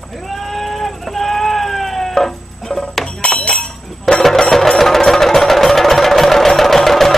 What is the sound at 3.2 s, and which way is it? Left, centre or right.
Clink, left.